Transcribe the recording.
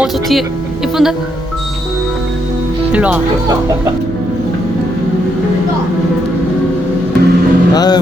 저 뒤에 이쁜데? 일로 와. 아.